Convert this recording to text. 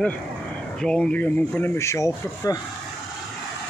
Jawın degen múmkin emes, jawıp turıptı.